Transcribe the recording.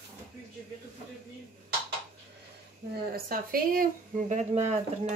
صافي، من بعد ما درنا.